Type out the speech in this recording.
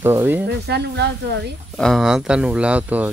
Todavía. Pero está nublado todavía. Ajá, está nublado todavía.